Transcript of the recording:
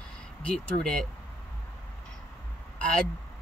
Get through that. I